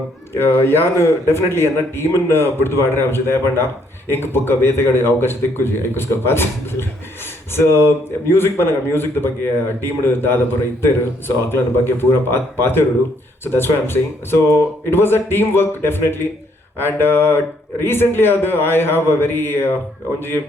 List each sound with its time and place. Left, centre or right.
0.4 s speech: left